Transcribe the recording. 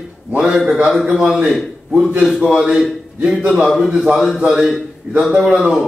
మన యొక్క కార్యక్రమాల్ని పూర్తి చేసుకోవాలి, జీవితంలో అభివృద్ధి సాధించాలి. ఇదంతా కూడాను.